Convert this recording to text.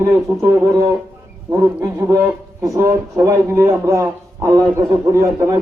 ছোট বড় মুরব্বী যুবক কিশোর সবাই মিলে আমরা আল্লাহর কাছে ফরিয়াদ জানাই।